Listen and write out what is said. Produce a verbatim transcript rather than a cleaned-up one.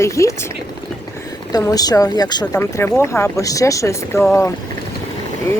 Тому що якщо там тривога або ще щось, то.